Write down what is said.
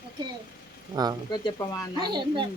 โอเค ก็จะประมาณนั้น ให้เห็นแบบ